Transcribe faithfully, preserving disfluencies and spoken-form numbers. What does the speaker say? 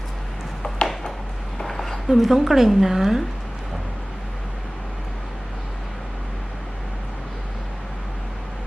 หนูไม่ต้องเกรงนะ